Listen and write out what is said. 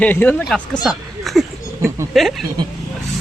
ഇതെന്താ കസ്കസാ?